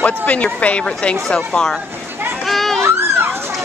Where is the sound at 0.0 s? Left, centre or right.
Left.